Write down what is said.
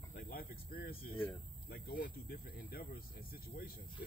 Like life experiences, like going through different endeavors and situations.